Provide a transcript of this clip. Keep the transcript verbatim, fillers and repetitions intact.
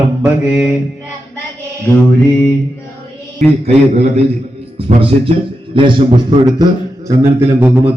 ത്ര്യംബകേ ഗൗരി. കൈ വെള്ളത്തിൽ സ്പർശിച്ച് ലേശം പുഷ്പം എടുത്ത് ചന്ദനത്തിലും കുങ്കുമ.